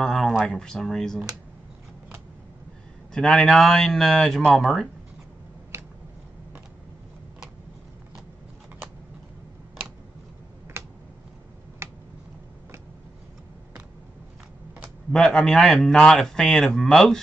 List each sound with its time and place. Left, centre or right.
0.0 s speech: centre
3.1 s a man's voice: centre
10.8 s a sound: right
15.1 s a man's voice: centre